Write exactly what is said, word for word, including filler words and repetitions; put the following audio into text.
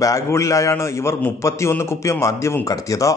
ബാഗുകളിലായാണ് ഇവർ മുപ്പത്തിയൊന്ന് കുപ്പി മദ്യവും കടത്തിയത്.